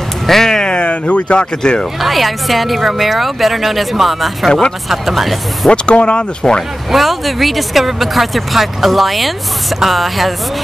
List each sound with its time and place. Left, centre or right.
0.3 s speech: centre
0.7 s speech: left
1.6 s speech: left
2.0 s speech: centre
4.5 s speech: left
4.8 s speech: centre
5.7 s speech: left
6.9 s speech: centre